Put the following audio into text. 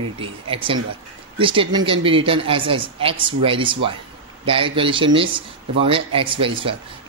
X and Y. This statement can be written as x varies y. Direct variation means the formula x varies y.